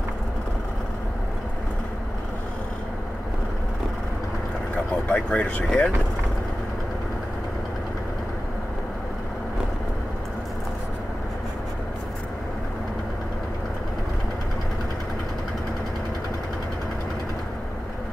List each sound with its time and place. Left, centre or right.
5.1 s speech: centre